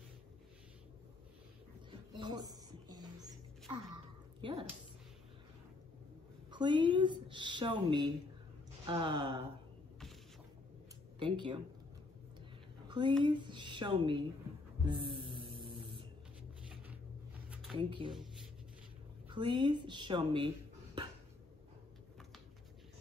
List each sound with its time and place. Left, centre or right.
1.9 s music: centre
4.4 s speech: centre
6.5 s a woman's voice: centre
11.1 s speech: centre
12.8 s a sound: centre
13.2 s a woman's voice: centre
14.9 s hum: centre
15.5 s a sound: centre
17.7 s a woman's voice: centre
18.1 s a sound: centre
19.2 s speech: centre